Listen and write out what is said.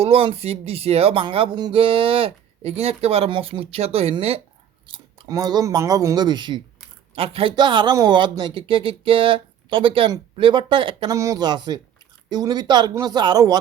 লোয়ান sheep দিছে বাঙ্গা বুঙ্গে এখানে একেবারে মসমুচ্ছা তো হেনে আমার একদম বাঙ্গা বুঙ্গে বেশি। আর খাইতে হারাম হওয়ার নাই কে কে কে কে। তবে কেন ফ্লেভারটা একখানা মজা আছে। এগুলো ভিতরে আরেকগুণ আছে আরো।